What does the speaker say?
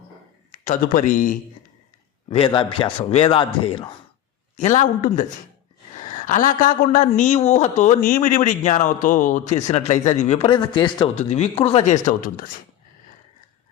తదుపరి వేదాభ్యాసం, వేదాధ్యయనం ఇలా ఉంటుంది అది. అలా కాకుండా నీ ఊహతో, నీ మిడిమిడి జ్ఞానంతో చేసినట్లయితే అది విపరీత చేష్ట అవుతుంది, వికృత చేష్ట అవుతుంది అది.